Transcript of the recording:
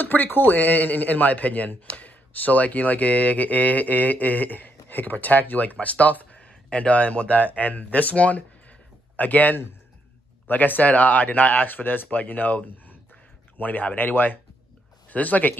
Pretty cool in my opinion. So like, you know, like it can protect you, like my stuff, and want that. And this one, again, like I said, I did not ask for this, but you know, want to have it anyway. So this is like an